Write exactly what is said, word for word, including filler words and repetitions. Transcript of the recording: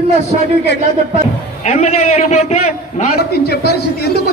Certificate లేకపోతే MLA గారు పోతే నాటించే పరిస్థితి ఎందుకు?